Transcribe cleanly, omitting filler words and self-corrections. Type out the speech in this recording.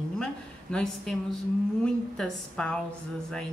Nós temos muitas pausas aí.